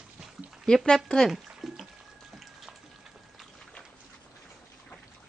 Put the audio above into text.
Ihr bleibt drin.